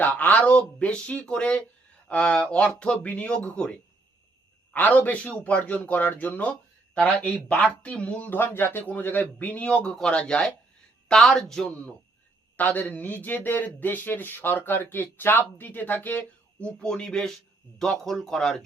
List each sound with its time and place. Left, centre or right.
0.0 s speech: left
4.7 s speech: left; by 11.6 s centre
12.5 s a man's voice: left; by 18.6 s centre